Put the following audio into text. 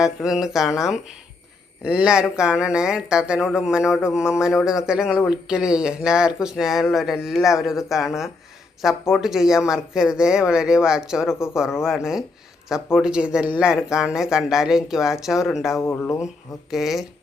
ഉണ്ടാക്കണമെന്ന് കാണാം. എല്ലാവരും കാണണേ. താത്തനോടും ഉമ്മനോടും ഉമ്മമ്മനോടും എന്നൊക്കെ നിങ്ങൾ വിളിക്കൽ. എല്ലാവർക്കും സ്നേഹമുള്ളവരെല്ലാവരും ഇത് കാണുക. സപ്പോർട്ട് ചെയ്യാൻ മറക്കരുതേ. വളരെ വാച്ചവറൊക്കെ കുറവാണ്. സപ്പോർട്ട് ചെയ്ത് എല്ലാവരും കാണണേ. കണ്ടാലേ എനിക്ക് വാച്ചവർ ഉണ്ടാവുള്ളൂ. ഓക്കേ.